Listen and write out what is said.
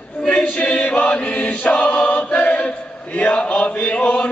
Vyšívaný šátek, ja aby on.